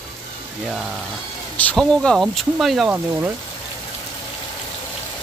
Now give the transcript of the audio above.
이야, 청어가 엄청 많이 나왔네요, 오늘.